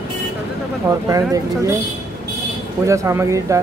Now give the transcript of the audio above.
और फ्रेंड देख लीजिए पूजा सामग्री।